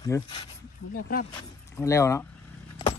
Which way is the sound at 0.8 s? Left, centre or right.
Left.